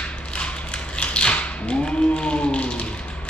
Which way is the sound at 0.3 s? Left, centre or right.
Left.